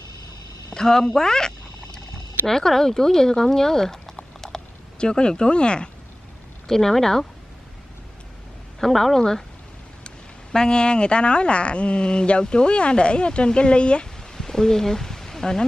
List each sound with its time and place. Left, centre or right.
0.7 s speech: centre
4.4 s a sound: centre
4.9 s speech: left
6.7 s speech: centre
8.7 s a woman's voice: centre
10.0 s speech: left
14.3 s a sound: centre